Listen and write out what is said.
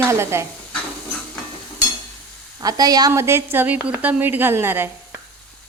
घालत आहे. आता यामध्ये चवीपुरतं मीठ घालणार आहे.